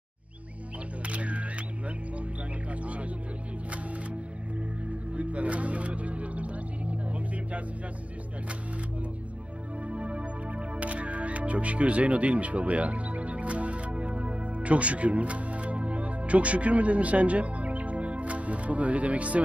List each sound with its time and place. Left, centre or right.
1.0 s hum: right
2.7 s music: right
9.8 s music: right